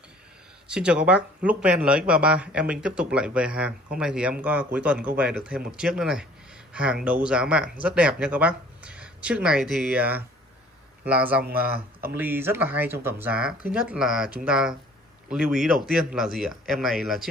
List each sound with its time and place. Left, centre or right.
0.7 s speech: centre
11.4 s speech: right
12.2 s speech: centre